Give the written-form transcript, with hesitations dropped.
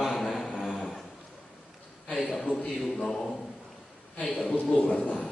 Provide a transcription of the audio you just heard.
ป้าน้าอา ให้กับลูกพี่ลูกน้อง ให้กับลูกๆหลานๆ